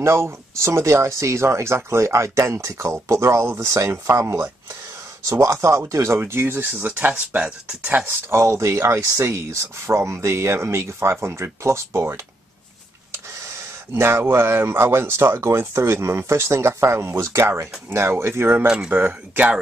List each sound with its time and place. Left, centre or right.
0.0 s speech: right
8.0 s speech: right
13.9 s speech: right